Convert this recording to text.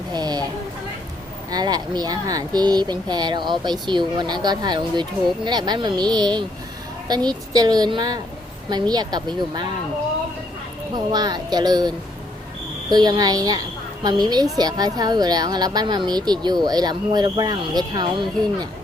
แพ นั่นแหละมีอาหารที่เป็นแพเราเอาไปชิลวันนั้นก็ถ่ายลง YouTube นั่นแหละบ้านมามีเอง ตอนนี้เจริญมากมันไม่อยากกลับไปอยู่บ้าน เพราะว่าเจริญ คือยังไงเนี่ยมามีไม่ได้เสียค่าเช่าอยู่แล้วไงแล้วบ้านมามีติดอยู่ไอ้ลำห้วยแล้วฝรั่งเกเท้ามันขึ้นเนี่ย